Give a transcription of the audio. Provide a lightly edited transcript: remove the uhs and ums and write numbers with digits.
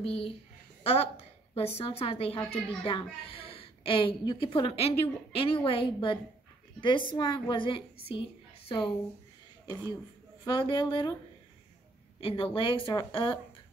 Be up, but sometimes they have to be down. And you can put them any way, but this one wasn't. See, so if you fold it a little and the legs are up.